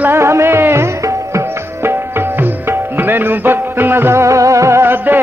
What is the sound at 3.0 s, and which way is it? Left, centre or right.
Music, right.